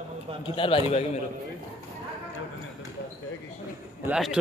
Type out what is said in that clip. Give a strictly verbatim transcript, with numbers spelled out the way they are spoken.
Guitar भारी भयो कि मेरो लास्ट।